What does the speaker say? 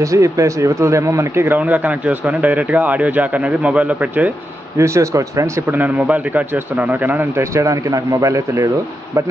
ఈ ప్లేస్ యువతలదేమో మనకి గ్రౌండ్గా కనెక్ట్ చేసుకొని డైరెక్ట్గా ఆడియో జాక్ అనేది మొబైల్లో పెట్టి యూజ్ చేసుకోవచ్చు ఫ్రెండ్స్. ఇప్పుడు నేను మొబైల్ రికార్డ్ చేస్తున్నాను, ఓకేనా. నేను టెస్ట్ చేయడానికి నాకు మొబైల్ అయితే లేదు, బట్.